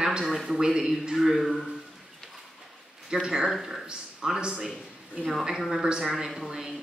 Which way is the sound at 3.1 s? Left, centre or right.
Centre.